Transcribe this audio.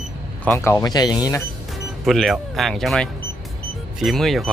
ของเก่าไม่ใช่อย่างนี้นะ พุ่นแล้วอ้างจังหน่อย ฝีมือเจ้าของ